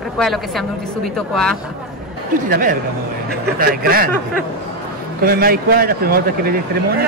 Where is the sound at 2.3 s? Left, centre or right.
Right.